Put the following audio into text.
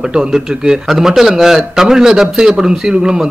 வந்துட்டு இருக்கு. அது மட்டும் இல்லைங்க, தமிழ்ல டப் செய்யப்படும் சீரியல்களும்.